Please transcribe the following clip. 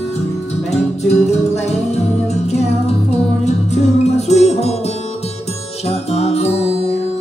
Back to the land of California, to my sweet home, Chicago.